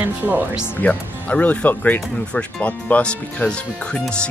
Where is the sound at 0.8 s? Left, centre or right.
Left.